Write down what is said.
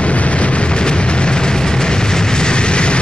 (no speech)